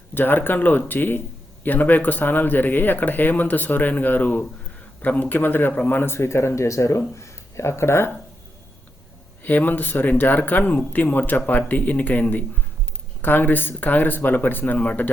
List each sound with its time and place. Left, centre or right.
0.1 s speech: left
9.4 s speech: left